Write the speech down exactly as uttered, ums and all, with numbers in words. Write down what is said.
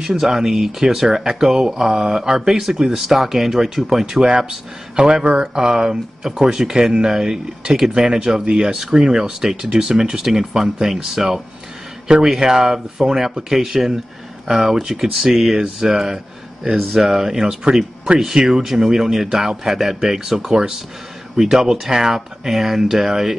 On the Kyocera Echo uh, are basically the stock Android two point two apps. However, um, of course, you can uh, take advantage of the uh, screen real estate to do some interesting and fun things. So here we have the phone application, uh, which you could see is uh, is uh, you know it's pretty pretty huge. I mean, we don't need a dial pad that big, so of course we double tap and uh,